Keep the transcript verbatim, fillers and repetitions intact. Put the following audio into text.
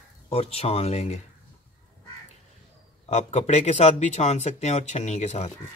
और छान लेंगे। आप कपड़े के साथ भी छान सकते हैं और छन्नी के साथ भी।